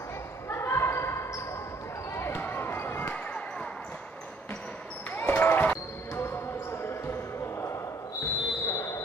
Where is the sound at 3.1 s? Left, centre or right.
Centre.